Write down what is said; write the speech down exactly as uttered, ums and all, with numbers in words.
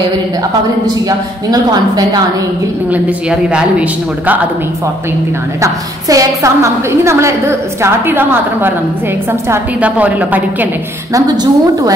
പോയവരുണ്ട്. അപ്പൊ അവരെന്ത് ചെയ്യുക? നിങ്ങൾ കോൺഫിഡന്റ് ആണ് എങ്കിൽ നിങ്ങൾ എന്ത് ചെയ്യുക? റിവാലുവേഷൻ കൊടുക്കുക. അത് മെയ് ഫോർട്ടീൻത്തിനാണ് കേട്ടോ. സേ എക്സാം നമുക്ക് ഇനി നമ്മൾ ഇത് സ്റ്റാർട്ട് ചെയ്താൽ മാത്രം പോരാ, നമുക്ക് say exam start ചെയ്താൽ പോരല്ലോ, പഠിക്കണ്ടേ. നമുക്ക് ജൂൺ.